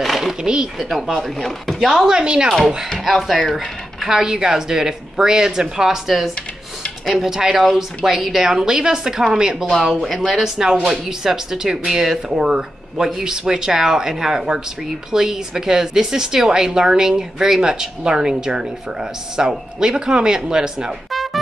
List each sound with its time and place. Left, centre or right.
0.0 s speech: centre
0.7 s speech: centre
2.0 s a woman's voice: centre
3.1 s speech: centre
4.1 s a woman's voice: centre
9.7 s a woman's voice: centre
21.1 s music: centre